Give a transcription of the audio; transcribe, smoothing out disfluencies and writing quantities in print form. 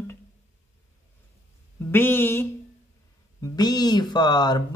B, B for